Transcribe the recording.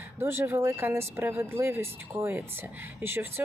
Дуже велика несправедливість коїться, і що в цьому